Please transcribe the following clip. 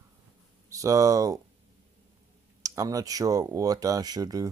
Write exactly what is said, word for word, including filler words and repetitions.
So I'm not sure what I should do.